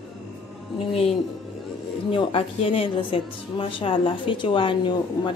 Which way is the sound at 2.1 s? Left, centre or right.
Left.